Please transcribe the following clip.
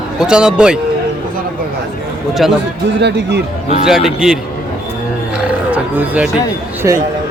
95। 95। গুজরাটি গির। গুজরাটি গির। আচ্ছা, গুজরাটি সেই।